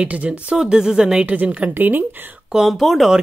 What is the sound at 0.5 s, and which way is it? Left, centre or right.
Speech, centre.